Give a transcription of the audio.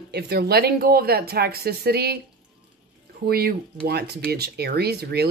If they're letting go of that toxicity, who you want to be in Aries, really?